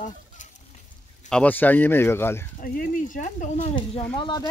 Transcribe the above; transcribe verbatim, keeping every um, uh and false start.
Ama sen yemeği ve gari. Ay, yemeyeceğim de ona vereceğim. Vallahi ben.